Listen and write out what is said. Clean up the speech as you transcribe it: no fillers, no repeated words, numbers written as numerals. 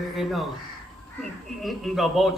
ایہناں دا بہت۔